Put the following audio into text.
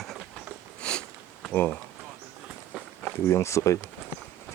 โอ้ ดูยังสวย